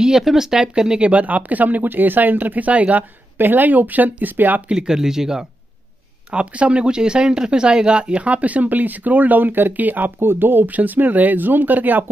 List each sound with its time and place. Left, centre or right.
0.2 s speech: centre
1.0 s speech: right
3.3 s speech: right
4.7 s speech: centre
6.3 s speech: right
10.2 s speech: right
10.7 s speech: right